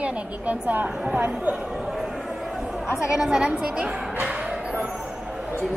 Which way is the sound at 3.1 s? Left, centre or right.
Centre.